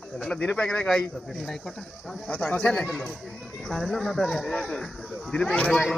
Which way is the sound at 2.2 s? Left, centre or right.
Centre.